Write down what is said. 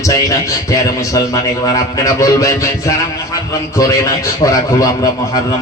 চাই না। প্যারে মুসলমান, একবার আপনারা বলবেন, যারা মুহররম করে না ওরা খুব আমরা মুহররম।